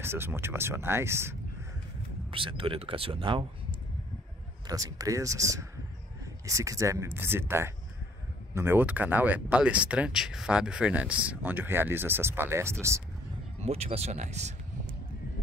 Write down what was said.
Palestras motivacionais para o setor educacional, para as empresas. E se quiser me visitar no meu outro canal é Palestrante Fábio Fernandes, onde eu realizo essas palestras motivacionais.